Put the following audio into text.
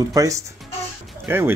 Toothpaste. Okay, we